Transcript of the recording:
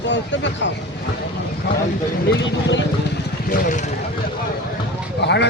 તમે ખાઓ. લીલી ડુંગળી. સાડા.